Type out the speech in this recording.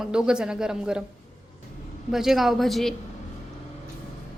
मग दोघं जण गरम गरम भजे गाव भजे.